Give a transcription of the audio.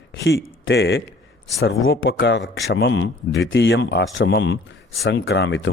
హి తే సర్వోపకారక్షమం ద్వితీయం ఆశ్రమం సంక్రామితుం.